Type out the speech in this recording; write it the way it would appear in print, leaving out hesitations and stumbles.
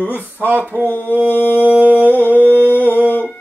さと。